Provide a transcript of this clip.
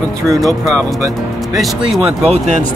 Through, no problem, but basically you want both ends.